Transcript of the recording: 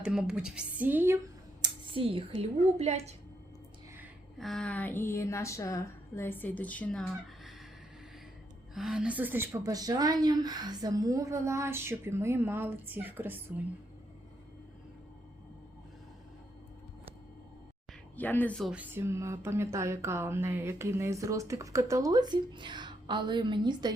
Мабуть, всі їх люблять. І наша Леся Йдочина назустріч побажанням замовила, щоб і ми мали цих красунь. Я не зовсім пам'ятаю, який в неї зростик в каталозі, але мені здається,